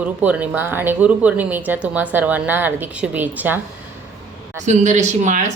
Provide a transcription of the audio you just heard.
गुरुपौर्णिमा आणि गुरुपौर्णिमेच्या तुम्हा सर्वांना हार्दिक शुभेच्छा. सुंदर अशी माळ.